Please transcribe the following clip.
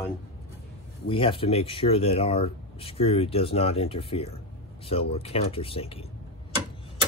We have to make sure that our screw does not interfere. So we're countersinking.